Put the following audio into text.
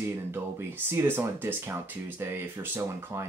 See it in Dolby. See this on a discount Tuesday if you're so inclined.